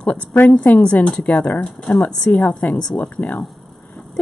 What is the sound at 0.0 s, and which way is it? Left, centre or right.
A woman's voice, left.